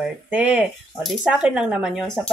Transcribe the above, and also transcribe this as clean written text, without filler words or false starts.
Swerte. O, di sa akin lang naman yon. Sa